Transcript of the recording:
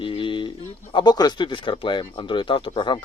Або користуйтесь CarPlay, Android Auto, програмка.